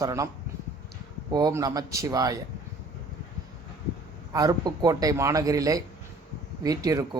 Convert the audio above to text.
சரணம். ஓம் நமச்சிவாய. அருப்புக்கோட்டை மாநகரிலே வீற்றிருக்கும்.